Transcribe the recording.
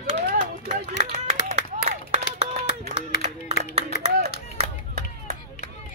Get in, get in, get in.